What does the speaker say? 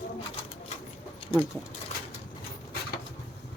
Okay.